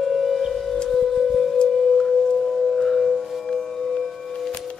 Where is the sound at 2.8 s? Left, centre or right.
Centre.